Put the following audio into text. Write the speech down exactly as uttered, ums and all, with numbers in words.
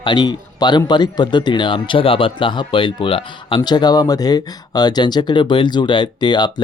आणि पारंपरिक पद्धतीनं आमच्या गावातला हा बैलपोळा. आमच्या गावामध्ये अ, ज्यांच्याकडे बैलजोड आहेत ते आपल्या.